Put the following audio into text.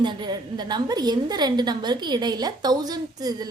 இந்த நம்பர் எந்த ரெண்டு நம்பருக்கு இடையில தௌசண்ட் இதில்.